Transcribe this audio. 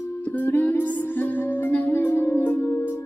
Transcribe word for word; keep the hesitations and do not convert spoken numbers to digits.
돌아서 나는.